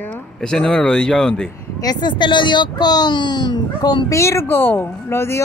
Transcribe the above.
¿Ese número lo di yo a dónde? Este usted lo dio con Virgo. Lo dio.